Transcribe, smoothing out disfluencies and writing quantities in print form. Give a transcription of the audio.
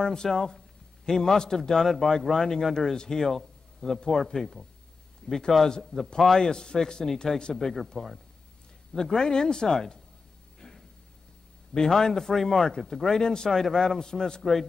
Himself? He must have done it by grinding under his heel the poor people, because the pie is fixed and he takes a bigger part. The great insight behind the free market, the great insight of Adam Smith's great